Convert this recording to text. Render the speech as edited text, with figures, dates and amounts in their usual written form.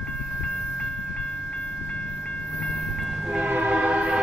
(no speech)